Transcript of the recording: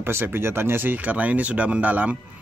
Pesek pijatannya sih karena ini sudah mendalam.